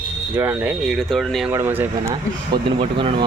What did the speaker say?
చూడండి, వీడి తోడు నేను కూడా మంచి అయిపోయినా. పొద్దున్న పట్టుకున్నాను.